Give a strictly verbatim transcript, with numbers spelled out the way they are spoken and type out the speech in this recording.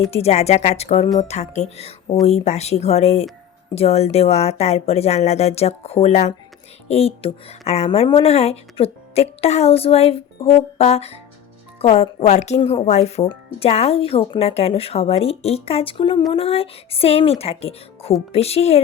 যা যা কাজকর্ম থাকে, ওই বাসি ঘরে জল দেওয়া, তারপরে জানলা দরজা খোলা, এই তো। আর আমার মনে হয় প্রত্যেকটা হাউসওয়াইফ হোক বা ওয়ার্কিং ওয়াইফ হোক, যাই হোক না কেন, সবারই এই কাজগুলো মনে হয় সেমই থাকে, খুব বেশি। হের।